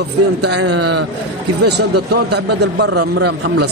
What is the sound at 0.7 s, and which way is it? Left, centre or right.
A man's voice, right.